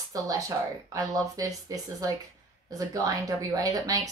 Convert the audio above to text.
Stiletto. I love this. This is like, there's a guy in WA that makes